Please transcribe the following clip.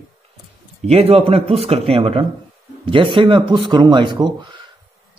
ये जो अपने पुश करते हैं बटन, जैसे मैं पुश करूंगा इसको।